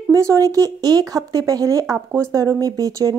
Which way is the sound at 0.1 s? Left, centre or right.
Right.